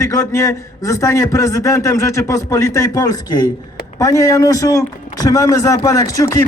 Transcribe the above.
Tygodnie zostanie prezydentem Rzeczypospolitej Polskiej. Panie Januszu, trzymamy za pana kciuki.